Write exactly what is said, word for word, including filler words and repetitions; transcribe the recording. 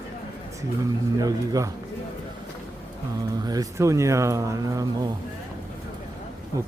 지금 여기가 어, 에스토니아나 뭐.